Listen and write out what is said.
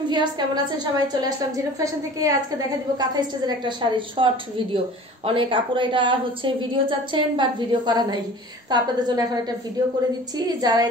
Viewers, কেমন আছেন সবাই? চলে আসলাম ঝিনুক ফ্যাশন থেকে। আজকে দেখা দিব কাঁথা স্টিচের একটা শাড়ির শর্ট ভিডিও। অনেক আপুরা এটা হচ্ছে ভিডিও চাচ্ছেন, বাট ভিডিও করা নাই, তো আপনাদের জন্য এখন একটা ভিডিও করে দিচ্ছি। যারা